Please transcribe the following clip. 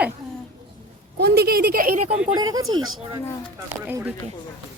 কোন দিকে? এইদিকে এরকম করে রেখেছিস? না, এইদিকে।